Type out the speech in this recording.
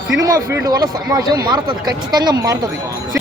Cinema field వల్ల సమాజం మారుతుంది, ఖచ్చితంగా మారుతుంది.